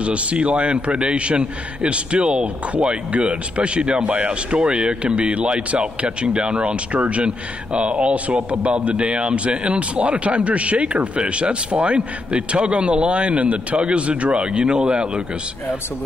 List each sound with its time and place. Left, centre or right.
0.0 s a man's voice: right